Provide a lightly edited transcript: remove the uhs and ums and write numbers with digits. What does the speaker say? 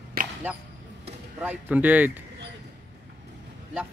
Left, right. 28. Left.